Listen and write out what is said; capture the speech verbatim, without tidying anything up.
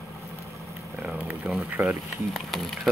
Now we're gonna try to keep from